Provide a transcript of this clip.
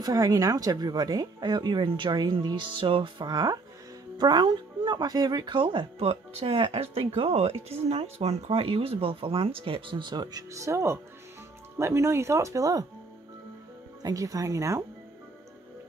For hanging out, everybody. I hope you're enjoying these so far. Brown, not my favourite colour, but as they go, it is a nice one, quite usable for landscapes and such. So, let me know your thoughts below. Thank you for hanging out.